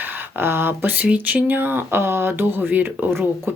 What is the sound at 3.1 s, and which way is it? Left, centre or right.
Speech, right.